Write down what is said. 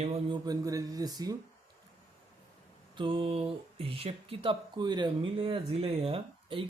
আমি ওপেন করে দিতেছি। তো হিসেব কিতাব কইরা মিলাইয়া জিলাইয়া এই।